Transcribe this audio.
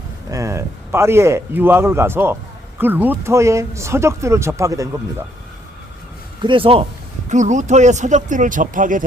파리에 유학을 가서 그 루터의 서적들을 접하게 된 겁니다. 그래서 그 루터의 서적들을 접하게